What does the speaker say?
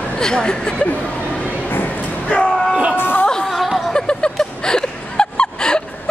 One.